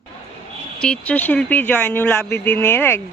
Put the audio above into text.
চিত্রশিল্পী জয়নুল আবেদিনের এক।